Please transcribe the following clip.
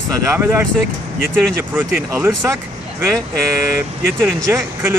Devam edersek, yeterince protein alırsak ve yeterince kalori